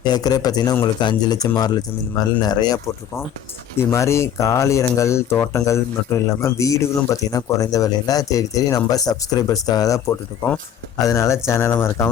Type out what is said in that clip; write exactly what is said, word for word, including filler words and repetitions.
ஏக்கரே பார்த்தீங்கன்னா உங்களுக்கு அஞ்சு லட்சம், ஆறு லட்சம் இந்த மாதிரிலாம் நிறையா போட்டிருக்கோம். இது மாதிரி காலி இடங்கள், தோட்டங்கள் மட்டும் இல்லாமல் வீடுகளும் பார்த்தீங்கன்னா குறைந்த விலையில் தேடி தேடி நம்ம சப்ஸ்கிரைபர்ஸ்க்காக தான் போட்டுட்ருக்கோம். அதனால் சேனலை மறக்காமல்.